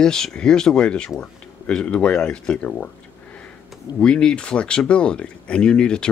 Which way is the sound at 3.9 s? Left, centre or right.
Centre.